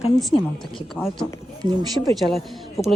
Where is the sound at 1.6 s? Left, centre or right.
Centre.